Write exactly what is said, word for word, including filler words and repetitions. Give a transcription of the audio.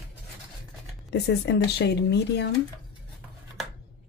This is in the shade Medium.